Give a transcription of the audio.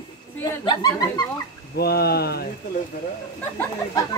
Sí, el 2 se arruinó. Bye.